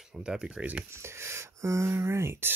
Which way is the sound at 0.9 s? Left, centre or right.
Right.